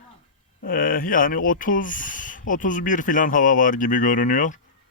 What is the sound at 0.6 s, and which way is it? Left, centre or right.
Speech, left.